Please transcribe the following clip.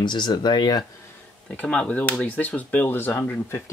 Is that they come up with all these. This was billed as 150